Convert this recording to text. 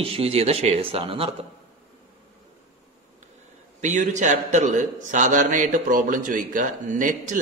Issue ചെയ്ത shares ആണ് എന്നർത്ഥം. ഇപ്പൊ ഈ ഒരു ചാപ്റ്ററിൽ സാധാരണയായിട്ട് പ്രോബ്ലം ചോദിക്കുക നെറ്റ്.